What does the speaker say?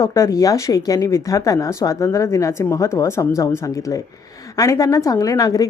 Doctor Riya Shaikh यांनी विद्यार्थ्यांना स्वातंत्र्य दिनाचे महत्त्व समजावून सांगितले आणि त्यांना चांगले नागरिक.